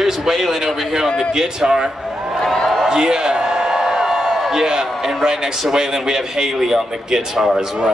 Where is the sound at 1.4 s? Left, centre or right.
Right.